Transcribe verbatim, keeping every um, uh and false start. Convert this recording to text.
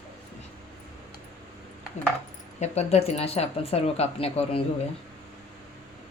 या पद्धतीने अशा आपण सर्व कापण्या करून घेऊया.